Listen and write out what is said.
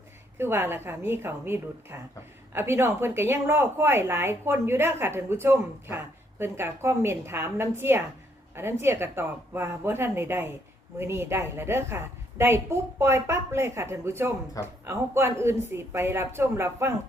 คือว่าล่ะค่ะ มีเขามีหลุดค่ะ ครับ อ่ะพี่น้องเพิ่นก็ยังรอคอยหลายคนอยู่เด้อค่ะท่านผู้ชมค่ะ เพิ่นก็คอมเมนต์ถามน้ำเชียน้ำเชียก็ตอบว่าบ่ทันได้ได้มื้อนี้ได้แล้วเด้อค่ะ ได้ปุ๊บปล่อยปั๊บเลยค่ะท่านผู้ชม ครับ เอาก่อนอื่นสิไปรับชมรับฟัง